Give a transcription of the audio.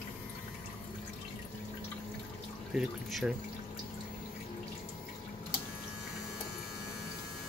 Переключай.